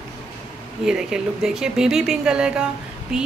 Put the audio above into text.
ये देखिए लुक देखिए, baby pink colour का।